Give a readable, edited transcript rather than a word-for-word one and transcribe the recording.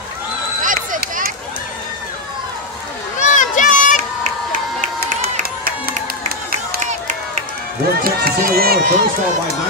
That's it, Jack. Come on, Jack! North Texas in the water first, followed by